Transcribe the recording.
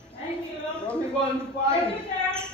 Thank you. Where we going to party? Thank you, sir.